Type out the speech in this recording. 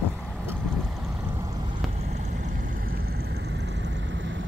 (no speech)